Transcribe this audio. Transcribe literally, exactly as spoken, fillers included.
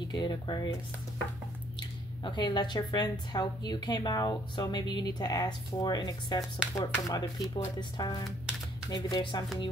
Good, Aquarius. Okay, let your friends help you came out. So maybe you need to ask for and accept support from other people at this time. Maybe there's something you